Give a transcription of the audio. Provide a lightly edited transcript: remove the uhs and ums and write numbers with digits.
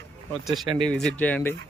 వచ్చేసండి, విజిట్ చేయండి.